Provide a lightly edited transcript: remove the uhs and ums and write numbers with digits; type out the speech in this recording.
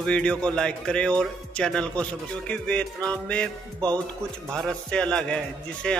Video को like करें और चैनल को सब्सक्राइब, क्योंकि वियतनाम में बहुत कुछ भारत से अलग है जिसे।